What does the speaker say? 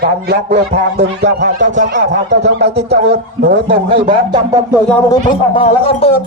การล็อกลงผ่านหนึ่งจะผ่านเจ้าแชมป์ผ่านเจ้าแชมป์ไปติดเจ้าเอิร์ธโอ้ตรงให้บอสจับบอลตัวยาวลงนี้พลิกออกมาแล้วก็เปิด